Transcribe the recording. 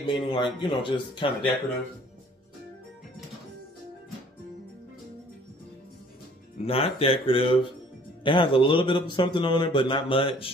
Meaning like, you know, just kind of decorative. Not decorative. It has a little bit of something on it, but not much.